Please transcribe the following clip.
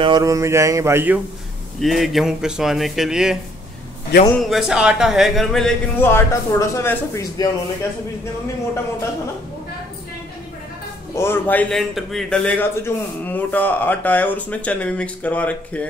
और मम्मी जाएंगे भाइयों ये गेहूं पिसवाने के लिए। गेहूं वैसे आटा है घर में, लेकिन वो आटा थोड़ा सा वैसा पीस दिया उन्होंने। कैसे पीस दिया मम्मी? मोटा मोटा सा ना। और भाई लेंटर भी डलेगा तो जो मोटा आटा है और उसमें चने भी मिक्स करवा रखे हैं।